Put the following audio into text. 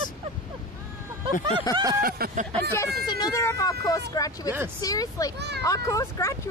And Jess is another of our course graduates. Yes. Seriously, our course graduates.